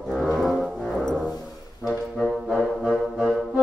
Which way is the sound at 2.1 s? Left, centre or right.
Centre.